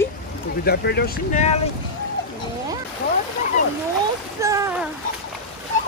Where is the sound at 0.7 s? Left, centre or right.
Left.